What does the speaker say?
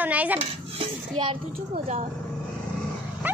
यार तू चुप हो जा।